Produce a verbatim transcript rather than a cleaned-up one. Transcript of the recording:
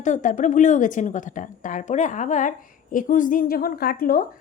তো তারপরে ভুলেও গেছেন কথাটা। তারপরে আবার একুশ দিন যখন কাটলো।